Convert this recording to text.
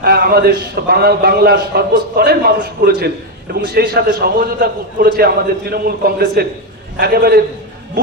আমাদের বাংলার সর্বস্তরের মানুষ করেছেন এবং সেই সাথে সহযোগিতা করেছে আমাদের তৃণমূল কংগ্রেসের একেবারে।